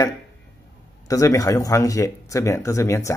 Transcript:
到这边好像宽一些，这边到这边窄。